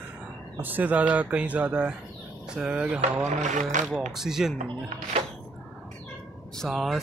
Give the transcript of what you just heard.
उससे ज़्यादा कहीं ज़्यादा है। ऐसा लग रहा है कि हवा में जो है वो ऑक्सीजन नहीं है, सांस।